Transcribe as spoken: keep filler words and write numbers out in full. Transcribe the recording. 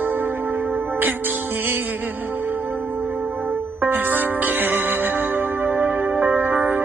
Get here if you can.